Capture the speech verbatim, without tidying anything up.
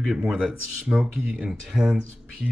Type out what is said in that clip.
You get more of that smoky, intense,